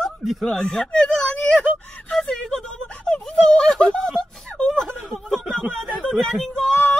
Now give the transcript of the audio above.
네 돈 아니야? 내 돈 아니에요. 사실 이거 너무 무서워요. 5만 원도 무섭다고요. 내 돈이 아닌 거.